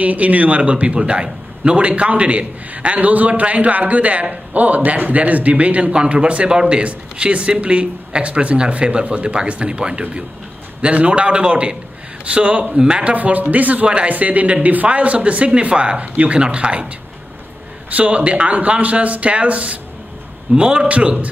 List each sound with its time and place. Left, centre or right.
0.0 s a man's voice: right
17.8 s a man's voice: right